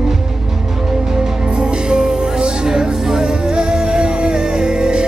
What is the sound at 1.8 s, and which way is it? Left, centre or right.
Music, centre.